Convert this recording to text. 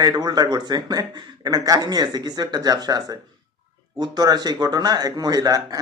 এটা উল্টা করছে, এটা কাহিনী আছে, কিছু একটা ঝাপসা আছে। উত্তরার সেই ঘটনা, এক মহিলা।